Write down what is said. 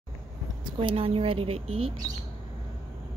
What's going on? You ready to eat?